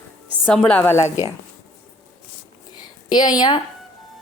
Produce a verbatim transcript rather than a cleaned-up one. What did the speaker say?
સંભળાવા લાગ્યા. એ અહીંયા.